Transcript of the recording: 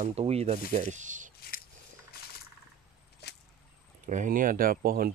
Hantui tadi guys. Nah, ini ada pohon